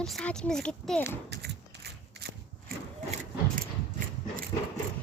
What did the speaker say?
Saatimiz gitti.